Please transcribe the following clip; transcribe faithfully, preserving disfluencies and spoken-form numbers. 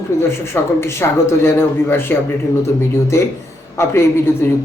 প্রিয় দর্শক, সকলকে স্বাগত জানাই অভিবাসী আপডেটের নতুন ভিডিওতে। আপনি এই ভিডিওতে যুক্ত।